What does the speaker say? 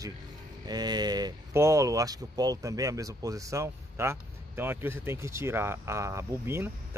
Polo, acho que o Polo também é a mesma posição, tá? Então aqui você tem que tirar a bobina, tá?